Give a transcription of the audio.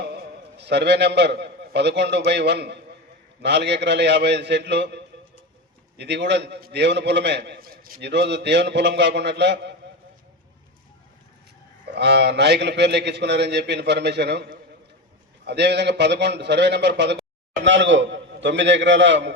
Survey number 11/1 4 ఎకరాల 55 సెంట్లు. ఇది కూడా దేవుని పొలమే. ఈరోజు దేవుని పొలం కాకుండా నాయకుల పేర్లు ఎక్కించుకున్నారని చెప్పి ఇన్ఫర్మేషన్. అదేవిధంగా 11 సర్వే నెంబర్ 11 14 9 ఎకరాల.